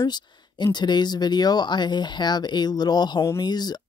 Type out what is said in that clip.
In today's video, I have a Little Homies.